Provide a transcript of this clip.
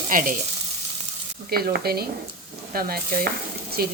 Add ചെയ്യാം. നമുക്ക് ഇതിലോട്ട് ഇനി ടൊമാറ്റോയും ചില്ലി.